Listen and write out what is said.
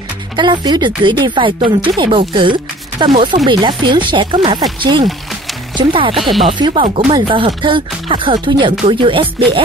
Các lá phiếu được gửi đi vài tuần trước ngày bầu cử và mỗi phong bì lá phiếu sẽ có mã vạch riêng. Chúng ta có thể bỏ phiếu bầu của mình vào hộp thư hoặc hộp thu nhận của USPS.